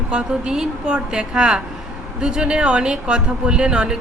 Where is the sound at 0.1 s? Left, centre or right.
Centre.